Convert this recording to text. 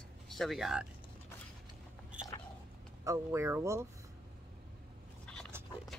So we got a werewolf.